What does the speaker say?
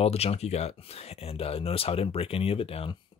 All the junk you got, and notice how I didn't break any of it down.